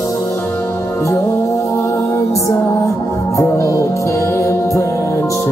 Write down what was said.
Your arms are broken branches.